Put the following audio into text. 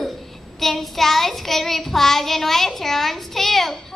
Then Sally Squid replied and waved her arms too.